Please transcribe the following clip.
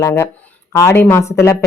ஆடி மாசத்துல.